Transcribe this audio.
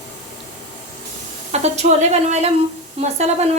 आता छोले बनवायला मसाला बनवायला.